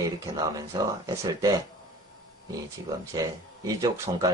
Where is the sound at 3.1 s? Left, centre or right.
Centre.